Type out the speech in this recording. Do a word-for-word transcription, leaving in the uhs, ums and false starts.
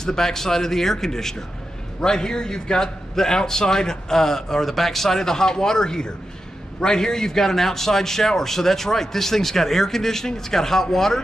The back side of the air conditioner. Right here, you've got the outside, uh, or the back side of the hot water heater. Right here, you've got an outside shower. So that's right, this thing's got air conditioning, it's got hot water.